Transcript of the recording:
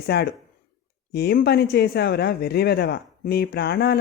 ఏం పని చేశావురా వెర్రివెదవా, నీ ప్రాణాల.